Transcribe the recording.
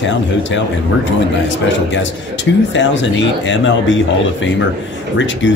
Town Hotel, and we're joined by a special guest, 2008 MLB Hall of Famer Rich.